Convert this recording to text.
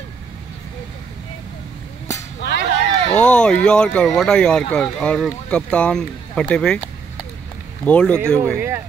O yorker, what a yorker. और कप्तान फटे पे बोल्ड होते हुए।